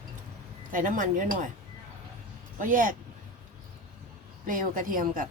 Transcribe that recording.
ใส่น้ำมันเยอะหน่อย ก็แยก เปลวกระเทียมกับ